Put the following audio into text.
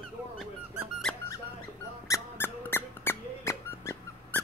Fiedorowicz comes backside to block Von Miller. Good creative.